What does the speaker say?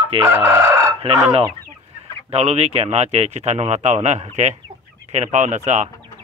Ces let me know. Dhau lub weekend no ces tsis tas nug los tau na, ok. Qhia nws paub ntawd xwb os.